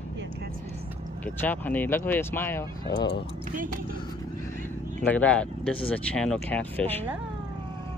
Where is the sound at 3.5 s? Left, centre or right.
Right.